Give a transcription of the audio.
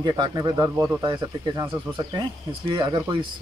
इनके काटने पे दर्द बहुत होता है, सेप्टिक के चांसेस हो सकते हैं। इसलिए अगर कोई इस